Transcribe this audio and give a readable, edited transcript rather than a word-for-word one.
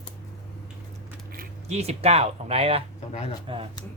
29ของได้ปะ สองได้เหรอ เออ